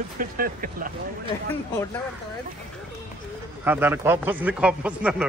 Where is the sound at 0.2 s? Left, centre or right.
Right.